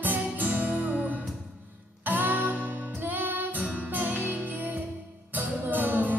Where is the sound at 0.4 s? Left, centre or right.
Right.